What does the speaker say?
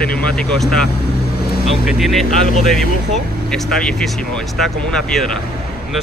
Este neumático está, aunque tiene algo de dibujo, está viejísimo, está como una piedra. No.